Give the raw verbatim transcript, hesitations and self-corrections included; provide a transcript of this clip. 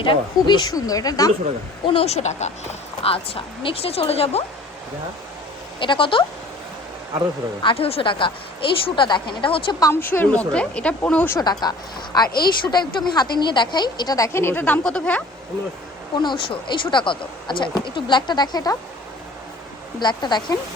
এটা খুবই সুন্দর। এটার দাম পনেরোশো টাকা। পনেরোশো টাকা। আচ্ছা, নেক্সটে চলে যাব। এটা কত? আঠারোশো টাকা। আঠেরোশো টাকা। এই শুটা দেখেন, এটা হচ্ছে পামশুয়ের মধ্যে, এটা পনেরোশো টাকা। আর এই শুটা একটু আমি হাতে নিয়ে দেখাই। এটা দেখেন, এটার দাম কত ভাইয়া? পনেরোশো। এই শুটা কত? আচ্ছা, একটু ব্ল্যাকটা দেখে, এটা ব্ল্যাকটা দেখেন।